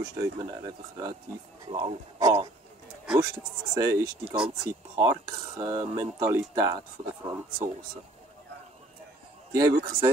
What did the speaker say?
Steht man dann einfach relativ lang an. Lustig zu sehen ist die ganze Parkmentalität der Franzosen. Die haben wirklich sehr